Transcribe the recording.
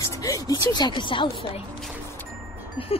Need to take a selfie.